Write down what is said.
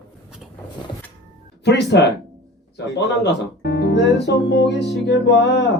프리스타일. 자, 뻔한 가사. 내 손목에 시계 봐.